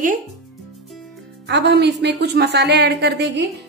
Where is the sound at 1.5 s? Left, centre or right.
Right.